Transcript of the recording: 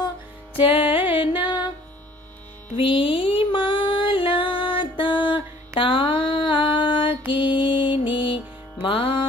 Chana Vimalata Takini.